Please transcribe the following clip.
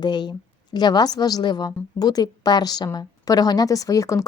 Ідеї. Для вас важливо бути першими, переганяти своїх конкурентів.